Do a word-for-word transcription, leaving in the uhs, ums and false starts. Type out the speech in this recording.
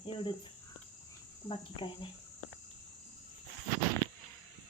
एवढंच, बाकी काय नाही.